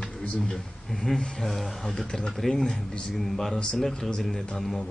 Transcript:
Үзүндү. Албетте, ырдап берейин. Биздин баарыбыз эле кыргыз элине таанымал.